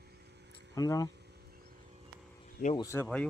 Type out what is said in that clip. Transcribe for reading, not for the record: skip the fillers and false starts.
સમજાણું? એવું છે ભાઈ.